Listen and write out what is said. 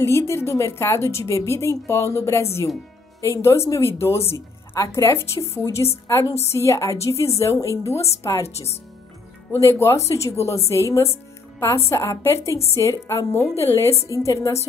Líder do mercado de bebida em pó no Brasil. Em 2012, a Kraft Foods anuncia a divisão em duas partes. O negócio de guloseimas passa a pertencer à Mondelez International.